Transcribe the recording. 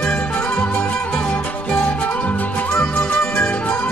(no speech)